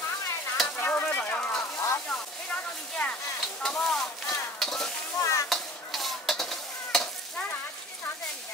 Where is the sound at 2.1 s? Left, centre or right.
Centre.